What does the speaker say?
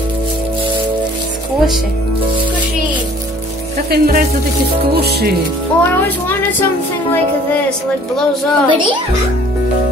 Сквоши. Squishy. Как им нравятся вот эти сквоши. Oh, I always wanted something like this, like blows up.